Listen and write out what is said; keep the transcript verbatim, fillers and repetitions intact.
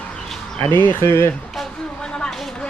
อันนี้คือ